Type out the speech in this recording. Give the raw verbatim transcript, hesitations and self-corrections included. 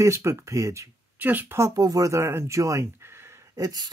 Facebook page. Just pop over there and join. It's